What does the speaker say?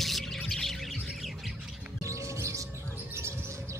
(no speech)